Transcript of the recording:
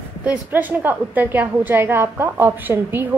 तो इस प्रश्न का उत्तर क्या हो जाएगा आपका? ऑप्शन बी हो।